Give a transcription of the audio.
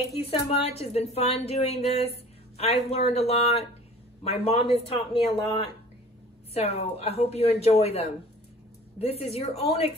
Thank you so much. It's been fun doing this. I've learned a lot. My mom has taught me a lot. So I hope you enjoy them. This is your own.